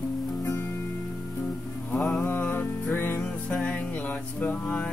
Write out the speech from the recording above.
Hot dreams hang like spiders.